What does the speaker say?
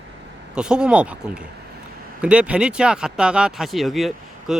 그 소규모 바꾼 게. 근데 베네치아 갔다가 다시 여기 그